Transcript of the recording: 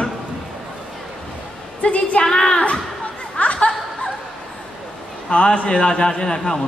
自己讲啊！好啊，谢谢大家，今天来看我们。